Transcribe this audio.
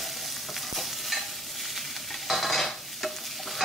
(no speech)